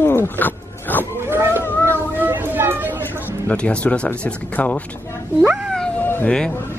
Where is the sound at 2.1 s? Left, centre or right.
Right.